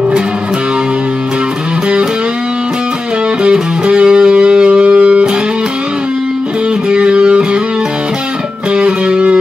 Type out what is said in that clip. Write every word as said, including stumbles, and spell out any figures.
(no speech)